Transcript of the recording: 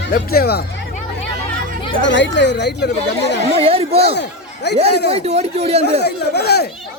லெஃப்ட்லயே வா. ரைட்ல ரைட்ல இருக்க கம்மி தான். அம்மா ஏறி போ, ஏறி போயிட்டு ஓடிட்டு ஓடியாந்து. ரைட்ல.